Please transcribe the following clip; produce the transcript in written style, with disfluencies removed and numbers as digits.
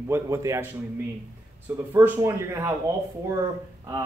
What they actually mean. So the first one, you're going to have all four.